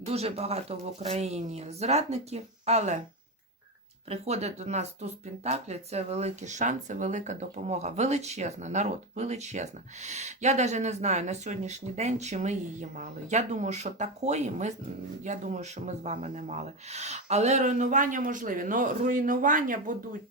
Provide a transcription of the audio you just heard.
Дуже багато в Україні зрадників, але приходить до нас туз пентаклі, це великі шанси, велика допомога. Величезна, народ, величезна. Я навіть не знаю на сьогоднішній день, чи ми її мали. Я думаю, що такої ми з вами не мали. Але руйнування можливі. Но руйнування будуть.